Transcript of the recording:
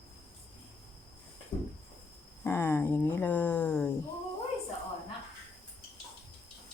อย่างนี้เลย โอ้ยสะอ่อนนะ